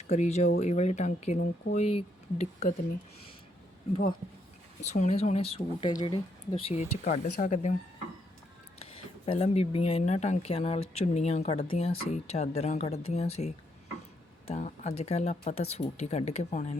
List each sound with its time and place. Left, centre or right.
0.1 s speech: left
4.9 s speech: left
8.8 s speech: left